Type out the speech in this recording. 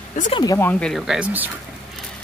This is gonna be a long video, guys. I'm sorry.